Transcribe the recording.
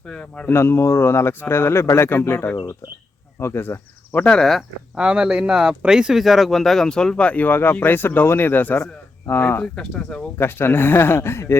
ಮಾಡಬೇಕು. ಇನ್ನೊಂದು 3-4 ಸ್ಪ್ರೇದಲ್ಲಿ ಬೆಳೆ ಕಂಪ್ಲೀಟ್ ಆಗೋಗುತ್ತೆ. ಓಕೆ ಸರ್, ಒಟ್ಟಾರೆ ಆಮೇಲೆ ಇನ್ನು ಪ್ರೈಸ್ ವಿಚಾರಕ್ಕೆ ಬಂದಾಗ ಒಂದು ಸ್ವಲ್ಪ ಇವಾಗ ಪ್ರೈಸ್ ಡೌನ್ ಇದೆ ಸರ್. ರೈತರಿಗೆ ಕಷ್ಟ ಸರ್. ಕಷ್ಟನೇ.